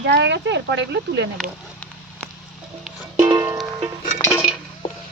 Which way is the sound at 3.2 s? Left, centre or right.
Centre.